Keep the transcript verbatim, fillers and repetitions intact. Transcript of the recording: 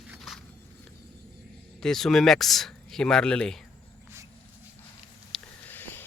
ते सुमीमॅक्स हे मारलेलं आहे.